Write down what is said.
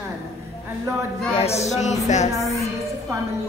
And Lord God, yes, a lot of men are in this family.